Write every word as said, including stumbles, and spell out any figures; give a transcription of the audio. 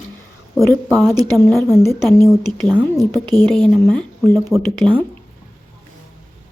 ஒரு பாதி டம்ளர் வந்து தண்ணி ஊற்றிக்கலாம். இப்போ கீரையை நம்ம உள்ளே போட்டுக்கலாம்.